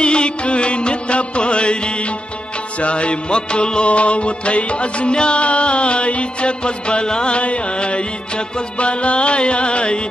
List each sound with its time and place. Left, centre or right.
0.0 s music: left
2.8 s music: left
7.3 s music: left